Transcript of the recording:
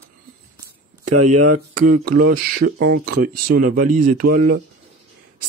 Kayak, cloche, encre. Ici on a valise, étoile.